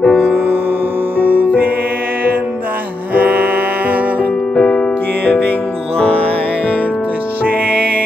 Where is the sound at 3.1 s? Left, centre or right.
Right.